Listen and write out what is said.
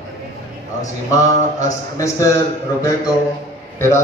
Si Mr. Roberto Peralta.